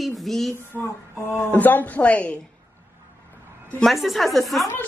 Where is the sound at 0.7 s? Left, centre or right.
Right.